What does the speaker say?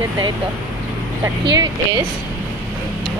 Na ito. But here it is.